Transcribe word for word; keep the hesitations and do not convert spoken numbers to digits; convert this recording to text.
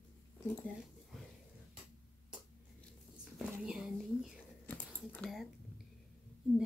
Like that. It's very handy. Like that. And